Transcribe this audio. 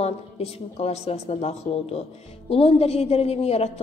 Respublikalar sırasına daxil oldu. Ulu Öndər Heydər Əliyevin yaratdığı